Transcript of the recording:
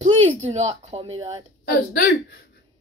Please do not call me that. SD!